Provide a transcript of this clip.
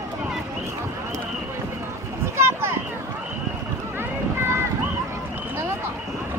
近く。7か。